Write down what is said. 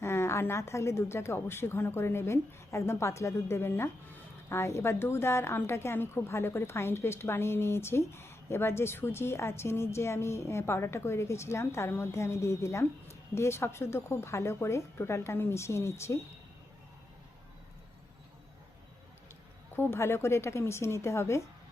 আর না থাকলে দুধটাকে অবশ্যই ঘন করে নেবেন, একদম পাতলা দুধ দেবেন না। আর এবার দুধ আর আমটাকে আমি খুব ভালো করে ফাইন পেস্ট বানিয়ে নিয়েছি। এবার যে সুজি আর চিনির যে আমি পাউডারটা করে রেখেছিলাম তার মধ্যে আমি দিয়ে দিলাম। দিয়ে সব শুদ্ধ খুব ভালো করে টোটালটা আমি মিশিয়ে নিচ্ছি। খুব ভালো করে এটাকে মিশিয়ে নিতে হবে।